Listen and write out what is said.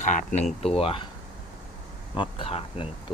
ขาดหนึ่งตัว น็อตขาดหนึ่งตั